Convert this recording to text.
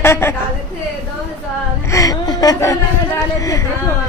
डाले थे 2000 डाले थे। देखो।